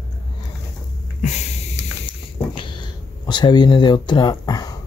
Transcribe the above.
O sea, viene de otra.